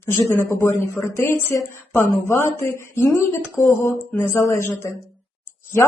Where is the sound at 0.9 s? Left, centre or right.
Left.